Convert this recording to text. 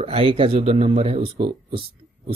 आगे का जो 2 नंबर है उसको उस